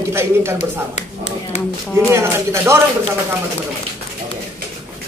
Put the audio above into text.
Kita inginkan bersama. Ini yang akan kita dorong bersama-sama, teman-teman. Oke.